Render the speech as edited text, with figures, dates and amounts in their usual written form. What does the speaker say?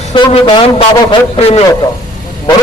संविधान बाबासाहेब प्रेमी होता. म्हणून.